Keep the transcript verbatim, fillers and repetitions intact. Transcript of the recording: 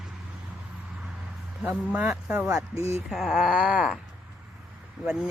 ธรรมะสวัสดีค่ะ วัน